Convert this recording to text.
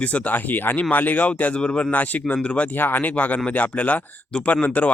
दिसत आहे. आणि मालेगाव, त्याचबरोबर नाशिक, नंदुरबार ह्या अनेक भागांमध्ये आपल्याला दुपारनंतर.